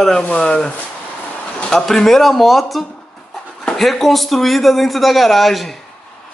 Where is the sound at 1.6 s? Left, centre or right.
Centre.